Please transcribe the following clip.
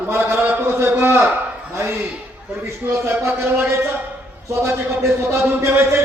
तुम्हाला करावा लागतो का स्वयंपाक? नाही. पण विष्णूला स्वयंपाक करावा लागायचा, स्वतःचे कपडे स्वतः धुवून ठेवायचे.